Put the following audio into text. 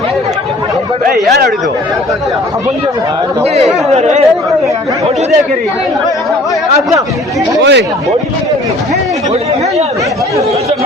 ಏಯ್, ಯಾರು ಹೊಡಿದು? ಓಯ್.